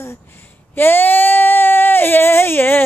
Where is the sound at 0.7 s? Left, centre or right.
Left.